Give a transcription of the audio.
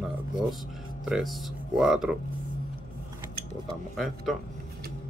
1, 2, 3, 4. Botamos esto.